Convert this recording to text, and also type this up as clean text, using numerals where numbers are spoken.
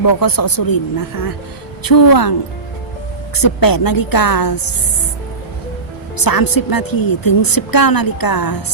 บขสสุรินทร์นะคะ ช่วง 18 นาฬิกา 30 นาทีถึง 19 นาฬิกา